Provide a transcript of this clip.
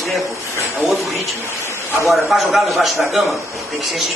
Tempo, é outro ritmo. Agora, para jogar no Vasco da Gama, tem que ser esses.